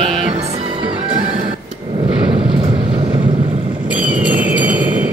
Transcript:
Games.